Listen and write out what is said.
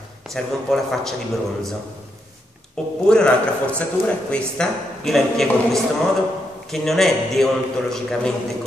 Serve un po' la faccia di bronzo. Oppure un'altra forzatura è questa, io la impiego in questo modo, che non è deontologicamente